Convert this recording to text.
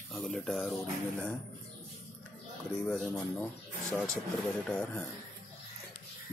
अगले tyre original हैं, करीब ऐसे मानो 60-70 पैसे टायर हैं।